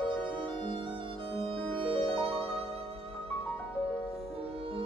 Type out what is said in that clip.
(no speech)